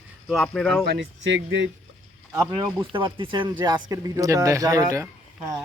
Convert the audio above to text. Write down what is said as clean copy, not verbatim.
তো আপনারাও পানি চেক দিয়ে আপনারাও বুঝতে পারতেছেন যে আজকের ভিডিওটা যারা, হ্যাঁ।